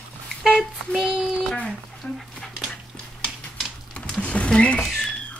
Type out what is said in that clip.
It's me. Is she finished?